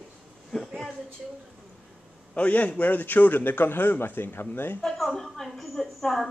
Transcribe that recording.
Where are the children? Oh yeah, where are the children? They've gone home, I think, haven't they? They've gone home because it's.